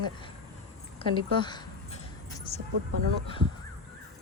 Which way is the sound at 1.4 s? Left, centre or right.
Centre.